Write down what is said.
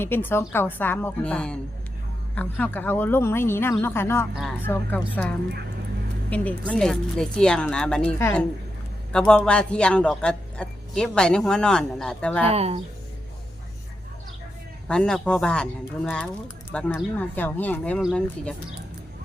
เป็น293บ่คุณป้า แม่น เอาเฮาก็เอาลงไว้นี่นำเนาะค่ะเนาะ ค่ะ 293เป็นเด็ก มันได้ เสียง ได้เจียงนะบัดนี้ ค่ะ อันก็บอกว่าเที่ยงดอกก็เก็บไว้ในหัวนอนนั่นล่ะแต่ว่า ค่ะ ฝันว่าพ่อบ้านนั่นเพิ่นว่าโอ้ยบักนั้นมันมักเจ้าแห้งได้มันสิอยาก